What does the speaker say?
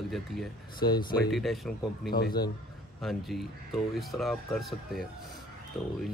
जाती है। सही। मल्टीनेशनल कंपनी में। हाँ जी, तो इस तरह आप कर सकते हैं। तो।